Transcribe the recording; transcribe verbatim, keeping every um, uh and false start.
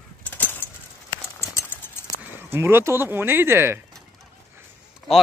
Murat oğlum o neydi?